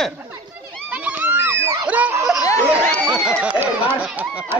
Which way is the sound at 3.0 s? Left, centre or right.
Centre.